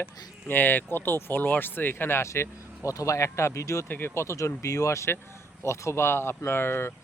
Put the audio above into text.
কত ফলোয়ার্স এখানে আসে, অথবা একটা ভিডিও থেকে কতজন ভিউ আসে, অথবা আপনার।